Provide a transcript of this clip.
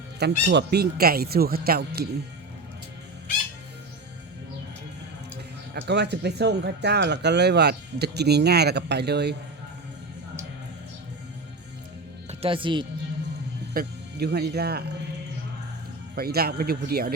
ตำถั่วปิ้งไก่สู่เขาเจ้ากิน แล้วก็ว่าจะไปส่งเขาเจ้า แล้วก็เลยว่าจะกินง่ายๆ แล้วก็ไปเลย เขาเจ้าสิไปอยู่เฮือนอีหล่า เพราะอีหล่าก็อยู่ผู้เดียว